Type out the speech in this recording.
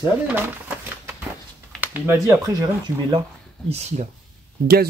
Aller là. Il m'a dit après, Jérém, tu mets là, ici, là. Gaz.